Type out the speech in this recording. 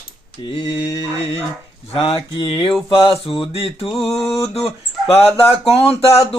E já que eu faço de tudo para dar conta do